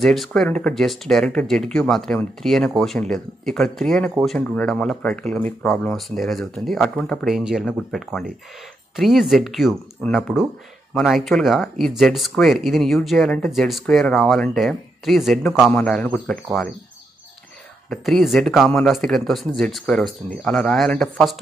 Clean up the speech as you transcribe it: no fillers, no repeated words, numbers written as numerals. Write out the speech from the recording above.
Z square ఉంటే ఇక్కడ just డైరెక్ట్గా జెడ్ క్యూబ్ మాత్రమే ఉంది, 3 అనే కోషెంట్ లేదు. ఇక్కడ 3 అనే కోషెంట్ ఉండడం వల్ల ప్రాక్టికల్గా మీకు ప్రాబ్లం వస్తుంది, ఎరేజ్ అవుతుంది. అటువంటిప్పుడు ఏం చేయాలని గుర్తుపెట్టుకోండి. 3z cube ఉన్నప్పుడు మనం యాక్చువల్గా ఈ జెడ్ స్క్వేర్ ఇది యూజ్ చేయాలంటే జెడ్ స్క్వేర్ రావాలంటే 3zను కామన్ రాయాలని గుర్తుపెట్టుకోవాలి. అంటే 3z common రాస్తే ఇక్కడ ఎంత వస్తుంది, జెడ్ స్క్వేర్ వస్తుంది. అలా రాయాలంటే ఫస్ట్